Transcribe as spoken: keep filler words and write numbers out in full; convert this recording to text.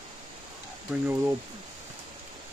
Bring over a little.